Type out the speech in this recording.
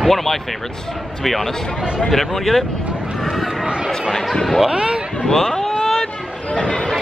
One of my favorites, to be honest. Did everyone get it? That's funny. What? What?